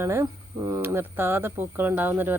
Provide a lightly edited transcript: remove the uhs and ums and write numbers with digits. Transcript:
നിർത്താതെ പൂക്കളുണ്ടാവുന്നൊരു.